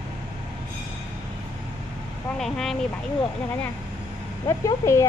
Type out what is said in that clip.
Con này 27 ngựa nha cả nhà. Lớp trước thì